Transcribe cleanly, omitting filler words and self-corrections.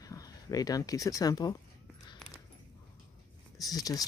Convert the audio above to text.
Rae Dunn keeps it simple. This is just